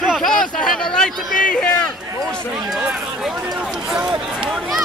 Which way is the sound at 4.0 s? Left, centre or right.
Centre.